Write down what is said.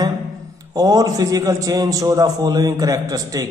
All physical change show the following characteristic.